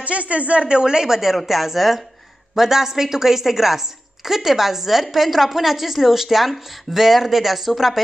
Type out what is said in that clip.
Aceste zări de ulei vă derutează, vă dă aspectul că este gras. Câteva zări pentru a pune acest leuștean verde deasupra.